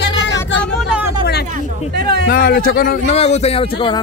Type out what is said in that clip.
Todo el mundo va a andar por aquí. No, los chocos no me gustan ya los chocobananos.